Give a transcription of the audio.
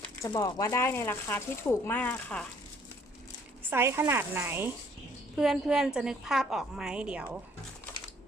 จะบอกว่าได้ในราคาที่ถูกมากค่ะ ไซส์ขนาดไหน เพื่อนๆจะนึกภาพออกไหมเดี๋ยว